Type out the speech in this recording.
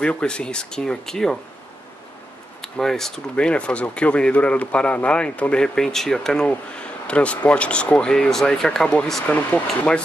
Veio com esse risquinho aqui, ó. Mas tudo bem, né? Fazer o quê? O vendedor era do Paraná, então de repente até no transporte dos correios aí que acabou riscando um pouquinho. Mas